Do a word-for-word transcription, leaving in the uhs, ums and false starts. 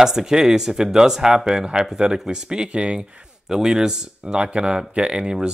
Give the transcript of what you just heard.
That's the case, if it does happen, hypothetically speaking, the leader's not gonna get any results.